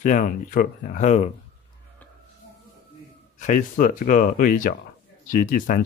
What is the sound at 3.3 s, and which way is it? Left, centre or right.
Speech, left.